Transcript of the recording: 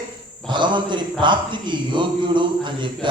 భగవంతుని ప్రాప్తికి యోగ్యుడు అని చెప్పి.